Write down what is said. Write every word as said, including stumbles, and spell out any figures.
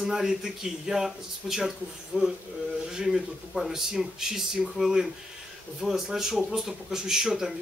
Сценарій такий. Я спочатку в е, режимі тут буквально сім, шість-сім хвилин в слайд-шоу просто покажу, що там.